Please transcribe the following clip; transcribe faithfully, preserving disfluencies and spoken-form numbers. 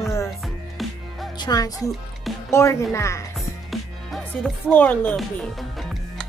Was trying to organize. See the floor a little bit.